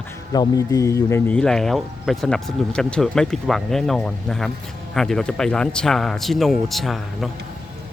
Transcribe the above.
เรามีดีอยู่ในนี้แล้วไปสนับสนุนกันเถอะไม่ผิดหวังแน่นอนนะครับเดี๋ยวเราจะไปร้านชาชิโนชาเนาะ